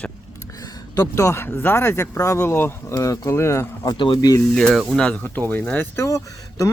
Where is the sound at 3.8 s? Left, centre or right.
Left.